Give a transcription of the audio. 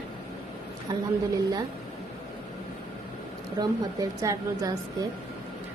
আলহামদুলিল্লাহ, রহমতের 4 রোজা আজকে।